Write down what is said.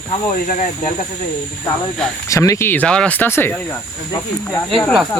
থামো, এই জায়গায় বেল গাছ আছে, তালের গাছ। সামনে কি যাওয়ার রাস্তা আছে? বেল গাছ। দেখি। একটু রাস্তা।